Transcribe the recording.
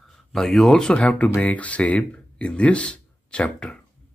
Now you also have to make shape in this chapter.